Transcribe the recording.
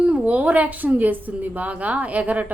Over action చేస్తుంది బాగా, ఎగరటం.